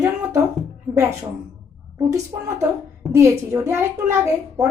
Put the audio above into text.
মতো বেসন 2 স্পুন মতো দিয়েছি, যদি আরেকটু লাগে পরে।